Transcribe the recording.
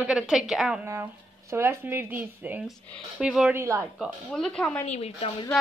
We're going to take it out now. So let's move these things. We've already like got, well, look how many we've done. We've